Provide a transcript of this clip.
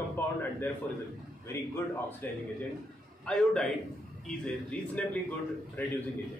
Compound and therefore is a very good oxidizing agent. Iodide is a reasonably good reducing agent.